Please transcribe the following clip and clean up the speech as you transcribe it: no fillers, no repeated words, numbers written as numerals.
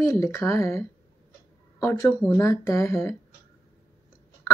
लिखा है और जो होना तय है।